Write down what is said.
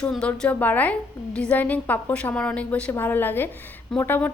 সৌন্দর্য বাড়ায়। ডিজাইনিং পাপোশ আমার অনেক বেশি ভালো লাগে। মোটামুটি।